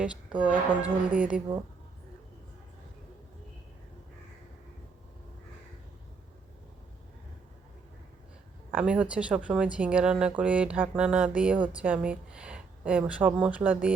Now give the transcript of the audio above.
তো এখন ঝোল দিয়ে দিব। আমি হচ্ছে সবসময় ঝিঙ্গা রান্না করে ঢাকনা না দিয়ে হচ্ছে আমি সব মশলা দিয়ে।